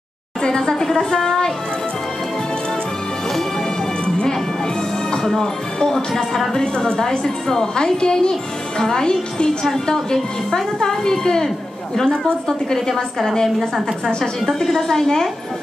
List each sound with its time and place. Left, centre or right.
0.4 s a woman's voice: centre
5.9 s a woman's voice: centre
6.6 s a woman's voice: left
9.7 s a woman's voice: centre
13.6 s a woman's voice: centre
14.6 s a woman's voice: centre